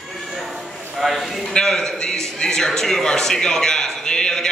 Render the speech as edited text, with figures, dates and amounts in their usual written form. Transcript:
All right, you need to know that these are two of our Seagull guys. Are there any other guys?